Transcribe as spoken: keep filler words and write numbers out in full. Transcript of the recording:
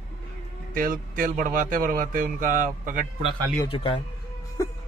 तेल तेल बढ़वाते बढ़वाते उनका पॉकेट पूरा खाली हो चुका है।